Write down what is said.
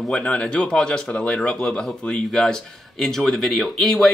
Whatnot. I do apologize for the later upload, but hopefully you guys enjoy the video anyway.